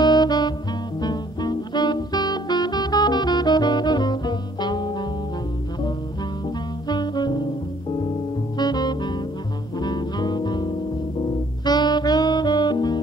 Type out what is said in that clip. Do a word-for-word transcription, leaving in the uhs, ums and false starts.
(no speech)